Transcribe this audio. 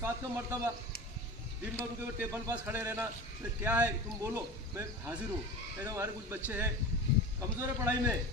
उस्ताद का मर्तबा, दिन भर उनके टेबल पास खड़े रहना, तो क्या है तुम बोलो, मैं हाजिर हूँ। कहते हमारे कुछ बच्चे हैं कमज़ोर है पढ़ाई में।